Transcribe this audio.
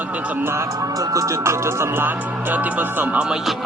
เต็มสำนักเพื่อนกูจุดดูดจนสำลักยอดที่ผสมเอามาหยิบ